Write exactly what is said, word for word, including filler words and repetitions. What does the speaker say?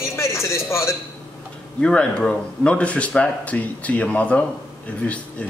You've made it to this part of the You're right, bro. No disrespect to to your mother. If you if.